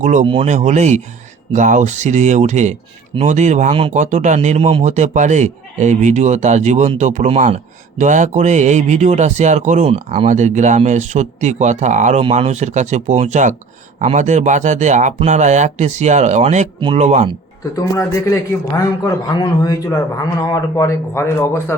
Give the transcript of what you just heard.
গুলো মনে হলেই গা শিরিয়ে ওঠে। নদীর ভাঙন কতটা নির্মম হতে পারে, এই ভিডিও তার জীবন্ত প্রমাণ। দয়া করে এই ভিডিওটা শেয়ার করুন, আমাদের গ্রামের সত্যি কথা আরও মানুষের কাছে পৌঁছাক। আমাদের বাঁচাতে আপনারা একটি শেয়ার অনেক মূল্যবান। তো তোমরা দেখলে কি ভয়ঙ্কর ভাঙন হয়েছিল, আর ভাঙন হওয়ার পরে ঘরের অবস্থা।